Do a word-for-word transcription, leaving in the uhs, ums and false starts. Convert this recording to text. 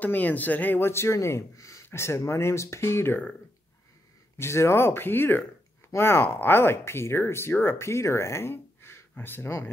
To me and said, "Hey, what's your name?" I said, "My name's Peter." She said, "Oh, Peter. Wow, I like Peters. You're a Peter, eh?" I said, "Oh,